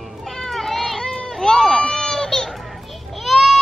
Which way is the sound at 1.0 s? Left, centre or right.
Centre.